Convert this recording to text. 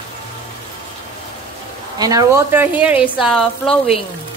And our water here is flowing.